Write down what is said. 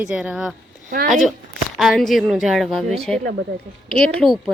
જરા. હા, આ જો, આ અંજીરનું ઝાડ વાવ્યું છે. કેટલા બધા છે. કેટલું ઉપર.